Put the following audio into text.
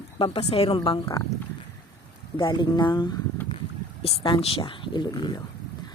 Pampasaherong bangka galing ng Estancia, Iloilo.